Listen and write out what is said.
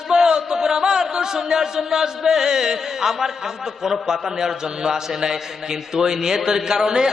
তখন আমার দর্শন নেওয়ার জন্য আসবে, আমার কাছে তো কোনো পাতা নেওয়ার জন্য আসে নাই, কিন্তু ওই নিয়তের কারণে।